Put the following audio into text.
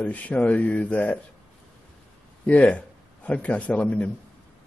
To show you that, yeah, Hopecast aluminium.